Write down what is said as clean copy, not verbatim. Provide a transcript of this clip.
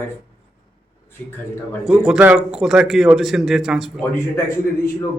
শিক্ষা যেটা বাড়িতে। কোথায় কোথায় কি অডিশন দিয়ে চান্স পেলেন? অডিশনটা অ্যাকচুয়ালি দিয়েছিল।